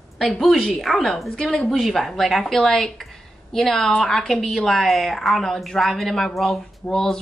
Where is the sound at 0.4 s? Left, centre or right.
Centre.